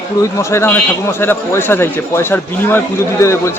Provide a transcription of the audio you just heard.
পুরোহিত মশাইরা, অনেক ঠাকুর মশাইরা পয়সা চাইছে, পয়সার বিনিময়ে পুজো দিতে দেবে বলছে।